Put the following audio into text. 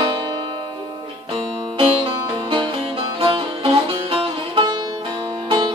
(no speech)